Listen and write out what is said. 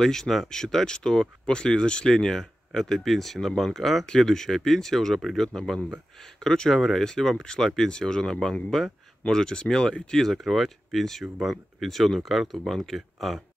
Логично считать, что после зачисления этой пенсии на банк А, следующая пенсия уже придет на банк Б. Короче говоря, если вам пришла пенсия уже на банк Б, можете смело идти и закрывать пенсионную карту в банке А.